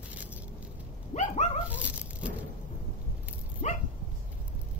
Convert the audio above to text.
(no speech)